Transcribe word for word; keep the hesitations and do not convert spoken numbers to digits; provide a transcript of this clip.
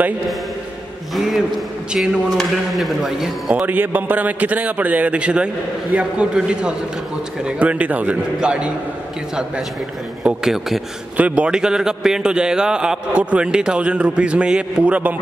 भाई? ये chain on order हमने बनवाई है। और ये बम्पर हमें कितने का पड़ जाएगा दीक्षित भाई? ये आपको ट्वेंटी थाउजेंड का कॉस्ट करेगा। ट्वेंटी थाउजेंड गाड़ी के साथ मैच पेंट करेंगे। ओके ओके, तो ये बॉडी कलर का पेंट हो जाएगा आपको twenty thousand rupees में ये पूरा बम्पर।